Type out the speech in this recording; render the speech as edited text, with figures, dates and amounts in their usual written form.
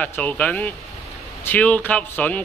做緊超級筍。